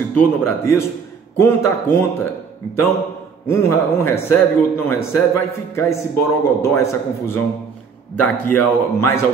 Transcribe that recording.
No Bradesco, conta a conta. Então, um recebe, o outro não recebe, vai ficar esse borogodó, essa confusão daqui a mais.